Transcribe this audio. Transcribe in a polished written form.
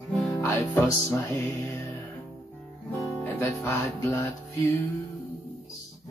I fuss my hair and I fight blood feuds.